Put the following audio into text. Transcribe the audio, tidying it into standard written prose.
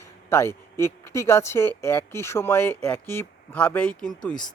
তাই একটি গাছে একই সময়ে একইভাবেই কিন্তু।